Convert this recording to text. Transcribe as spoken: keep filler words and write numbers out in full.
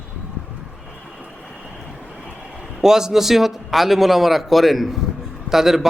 ওয়াজ নসিহত আলেম ওলামারা করেন, তাদের।